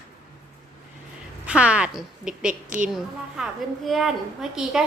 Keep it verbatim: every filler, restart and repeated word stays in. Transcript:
ผ่านเด็กๆกินเอาละค่ะเพื่อนๆ เมื่อกี้ก็